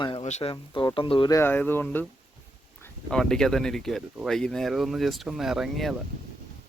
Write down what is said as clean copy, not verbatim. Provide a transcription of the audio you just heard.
പക്ഷെ തോട്ടം ദൂരെ ആയതുകൊണ്ട് ആ വണ്ടിക്കകത്ത് തന്നെ ഇരിക്കുമായിരുന്നു. ഇപ്പോൾ വൈകുന്നേരം ഒന്ന് ജസ്റ്റ് ഒന്ന് ഇറങ്ങിയതാണ്.